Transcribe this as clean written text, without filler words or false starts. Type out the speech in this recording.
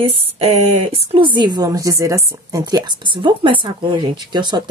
Exclusivo, vamos dizer assim, entre aspas. Vou começar com um, gente, que eu só